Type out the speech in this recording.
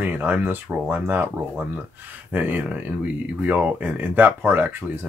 I'm this role, I'm that role, I'm the, you know, and we all, and that part actually is